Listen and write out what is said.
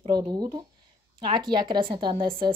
Produto. Aqui acrescentar